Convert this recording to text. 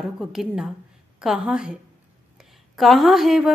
को गिनना कहाँ है, कहाँ है वह।